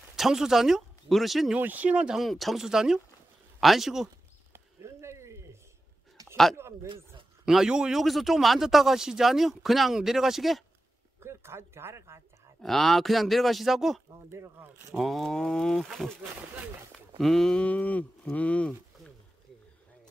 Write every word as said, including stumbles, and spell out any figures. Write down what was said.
장수자뇨? 어르신 요 신원 장, 장수자뇨? 안 쉬고. 아, 아, 요, 여기서 좀 앉았다 가시지 아니요? 그냥 내려가시게? 그 가, 가라, 가자. 아, 그냥 내려가시자고? 어, 내려가. 어. 음, 음.